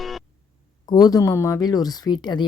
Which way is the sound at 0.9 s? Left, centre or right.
Centre.